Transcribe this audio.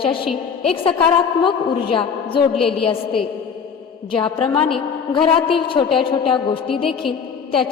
त्याच्याशी एक सकारात्मक ऊर्जा जोडलेली असते. ज्याप्रमाणे घरातील छोट्या छोट्या गोष्टी देखील.